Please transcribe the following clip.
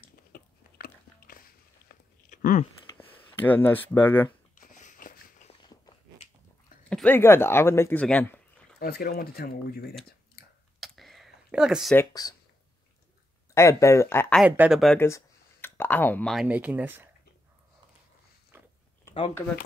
Got a nice burger. It's really good. I would make these again. On a scale of 1 to 10, what would you rate it? Maybe like a 6. I had better burgers, but I don't mind making this. I'll give it.